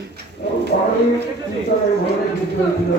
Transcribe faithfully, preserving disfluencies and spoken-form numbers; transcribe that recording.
অনেক কীর্তনের মনোনিবেশ হয়েছিল।